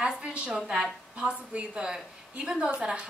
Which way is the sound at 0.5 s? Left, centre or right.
Centre.